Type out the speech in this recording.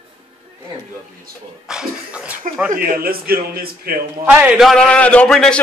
Damn, you ugly as fuck. Yeah, let's get on this pale motherfucker. Hey, no, don't bring that shit.